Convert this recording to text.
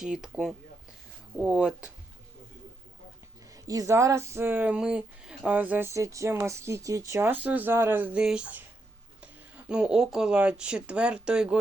Сітку. От. І зараз ми засічемо, скільки часу, зараз десь, ну, около четвертої.